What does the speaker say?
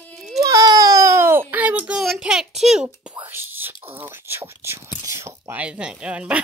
Whoa! I will go and attack too. Why isn't it going by?